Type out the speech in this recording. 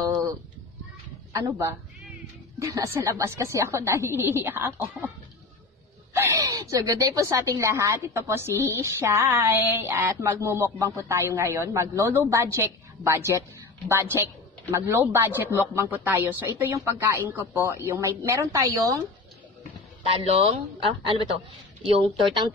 Ano ba? Nasa labas kasi ako, nahihiya ako. So, good day po sa ating lahat. Ito po si Shai at magmumukbang po tayo ngayon. Mag-low budget, mag low budget mukbang po tayo. So, ito yung pagkain ko po. Yung meron tayong talong, ano ba ito? Yung tortang